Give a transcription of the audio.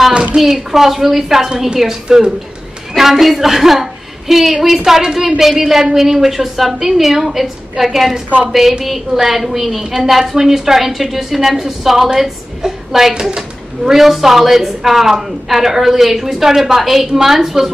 He crawls really fast when he hears food. We started doing baby-led weaning, which was something new. It's, again, it's called baby-led weaning, and that's when you start introducing them to solids, like real solids, at an early age. We started about 8 months was